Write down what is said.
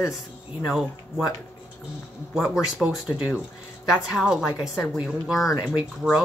You know, what we're supposed to do. That's how, like I said, we learn and we grow.